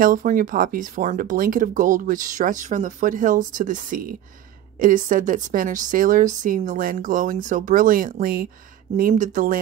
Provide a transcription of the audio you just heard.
California poppies formed a blanket of gold which stretched from the foothills to the sea. It is said that Spanish sailors, seeing the land glowing so brilliantly, named it the